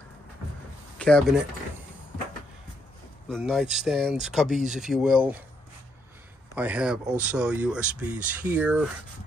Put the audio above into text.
Cabinet, the nightstands, cubbies, if you will. I have also USBs here.